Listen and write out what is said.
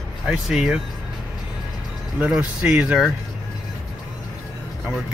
I see you. Little Caesar. And we're